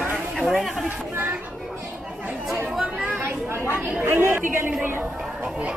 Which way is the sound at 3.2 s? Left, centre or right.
Right.